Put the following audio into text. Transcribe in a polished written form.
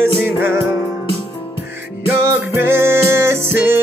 Enough. Your grace.